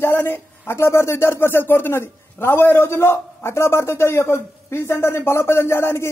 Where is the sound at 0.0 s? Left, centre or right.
Left.